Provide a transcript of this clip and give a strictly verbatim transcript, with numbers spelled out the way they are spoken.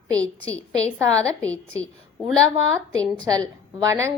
பேச்சி, பேசாத பேச்சி. உலவா தென்றல் வணங்.